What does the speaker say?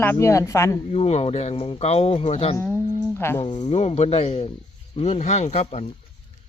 หลับอยู่หั่นฝัน อยู่เหงาแดงหม่องเก่าว่าซั่น ค่ะ หม่องโยมเพิ่นได้เงินห้างกับอัน